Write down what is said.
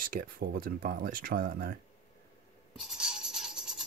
Skip forward and back. Let's try that now.